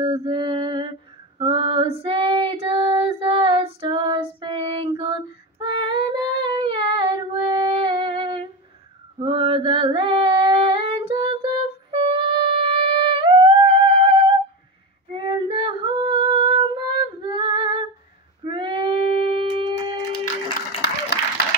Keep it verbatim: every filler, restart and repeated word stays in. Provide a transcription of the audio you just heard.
There. Oh, say does that star-spangled banner yet wave o'er the land of the free and the home of the brave?